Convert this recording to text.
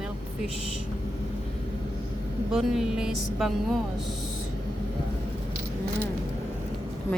Milkfish. Boneless bangus.